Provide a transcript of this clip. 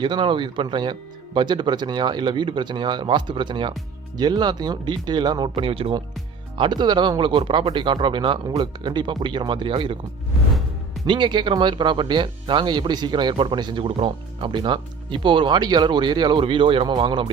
எதனால் இது பண்ணுறீங்க, பட்ஜெட் பிரச்சனையா, இல்லை வீடு பிரச்சனையா, வாஸ்து பிரச்சனையா, எல்லாத்தையும் டீட்டெயிலாக நோட் பண்ணி வச்சுடுவோம். அடுத்த தடவை உங்களுக்கு ஒரு ப்ராப்பர்ட்டி காட்டுறோம் அப்படின்னா உங்களுக்கு கண்டிப்பாக பிடிக்கிற மாதிரியாக இருக்கும். நீங்கள் கேட்குற மாதிரி ப்ராப்பர்ட்டியை நாங்கள் எப்படி சீக்கிரம் ஏற்பாடு பண்ணி செஞ்சு கொடுக்குறோம் அப்படின்னா, இப்போ ஒரு வாடிக்கையாளர் ஒரு ஏரியாவில் ஒரு வீடோ இடமோ வாங்கணும்.